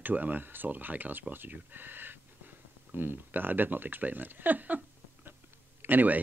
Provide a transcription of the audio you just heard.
Too am a sort of high-class prostitute. But I'd better not explain that. Anyway,